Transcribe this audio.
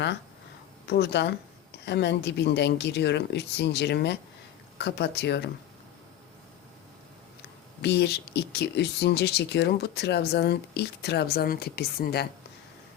Buradan hemen dibinden giriyorum. 3 zincirimi kapatıyorum. 1 2 3 zincir çekiyorum. Bu trabzanın ilk trabzanın tepesinden.